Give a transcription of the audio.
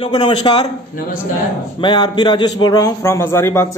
लोगों को नमस्कार। नमस्कार। मैं आरपी राजेश बोल रहा हूँ फ्रॉम हजारीबाग।